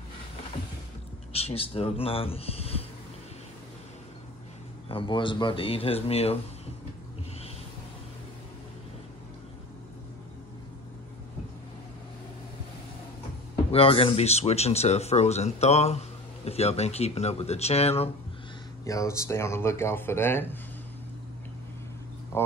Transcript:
She's still not. Our boy's about to eat his meal. We are going to be switching to frozen thaw. If you all been keeping up with the channel, you all stay on the lookout for that.